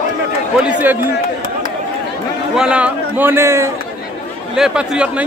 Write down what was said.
Policier bi, voilà, moo ne les patriotes nañ.